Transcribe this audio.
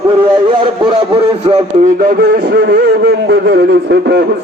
করিয়া ইয়ার পুরাপুরি সব তুমি নবীর শুভ গম্বুজের নিচে।